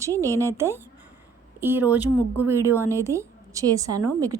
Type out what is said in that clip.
నేనైతే ఈరోజు ముగ్గు వీడియో అనేది చేశాను. మీకు.